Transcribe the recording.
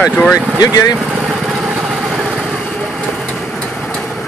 All right, Tori, you get him.